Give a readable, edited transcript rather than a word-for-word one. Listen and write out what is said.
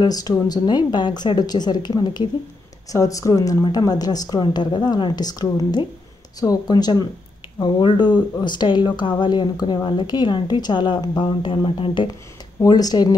Stones ఉన్నాయి. Back side వచ్చేసరికి మనకి ఇది సౌత్ స్క్రూ ఉందన్నమాట, మద్రాస్ స్క్రూ అంటారు కదా, అలాంటి స్క్రూ ఉంది. సో కొంచెం ఓల్డ్ స్టైల్లో కావాలి అనుకునే వాళ్ళకి ఇలాంటివి చాలా బాగుంటాయి అన్నమాట. అంటే ఓల్డ్ స్టైల్ని.